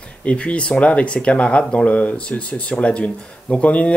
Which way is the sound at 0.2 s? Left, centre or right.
Left.